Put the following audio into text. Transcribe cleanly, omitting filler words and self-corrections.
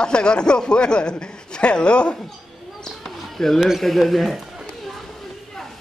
Nossa, agora não foi, mano. Cê é louco? Cê é louco, Zé?